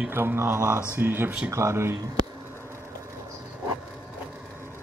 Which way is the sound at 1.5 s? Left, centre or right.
Right.